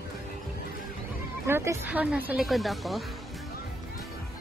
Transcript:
Notice how nasa likod ako?